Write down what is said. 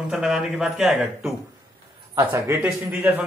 Function लगाने के बाद क्या आएगा 2। अच्छा, ग्रेटेस्ट इंटीजर।